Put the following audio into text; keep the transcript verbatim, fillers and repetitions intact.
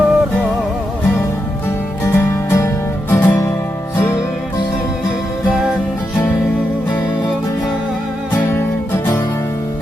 쓸쓸한 추억만.